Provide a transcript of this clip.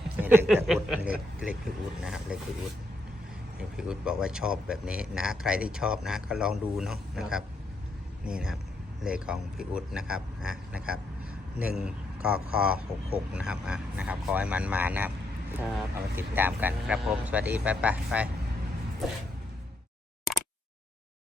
นี่เลขตะอุดเลขพี่อุดนะครับเลขพี่อุด นี่พี่อุดบอกว่าชอบแบบนี้นะ ใครที่ชอบนะ ก็ลองดูเนาะนะครับ นี่นะครับเลขของพี่อุดนะครับอ่ะนะครับ1กค66นะครับอ่ะนะครับขอให้มันมานะครับ ครับ เอามาติดตามกันครับผม สวัสดีไปไปไป